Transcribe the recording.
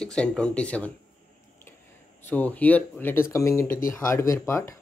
And 27. So here let us coming into the hardware part.